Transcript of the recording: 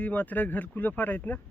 मात्र घरकुलं फार आहेत ना.